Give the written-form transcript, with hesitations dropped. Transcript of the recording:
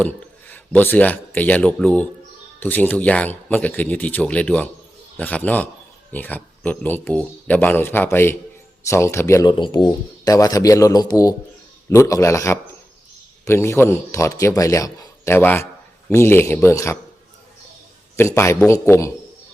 บ่เชื่อก็อย่าลบหลู่ ทุกสิ่งทุกอย่างมันก็ขึ้นอยู่ที่โชคและดวงนะครับเนาะนี่ครับรถหลวงปู่เดี๋ยวบ่าวหนองจะพาไปส่องทะเบียนรถหลวงปู่แต่ว่าทะเบียนรถหลวงปู่หลุดออกแล้วล่ะครับ เพิ่นมีคนถอดเก็บไว้แล้ว แต่ว่ามีเลขให้เบิ่งครับ เป็นป้ายวงกลม